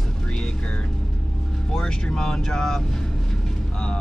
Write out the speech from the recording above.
It's a 3-acre forestry mowing job.